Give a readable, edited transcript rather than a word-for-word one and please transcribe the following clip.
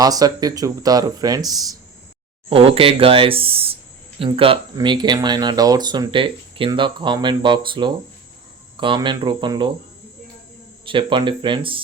ఆసక్తి చూపుతారు friends. Okay guys, ఇంకా మీకేమైనా డౌట్స్ ఉంటే కింద కామెంట్ బాక్స్లో కామెంట్ రూపంలో చెప్పండి ఫ్రెండ్స్.